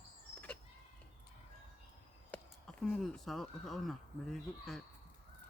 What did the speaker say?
Ako mo sa una, maligo kay.